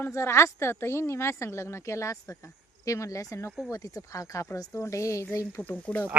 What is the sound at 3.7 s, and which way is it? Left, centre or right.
Speech, left.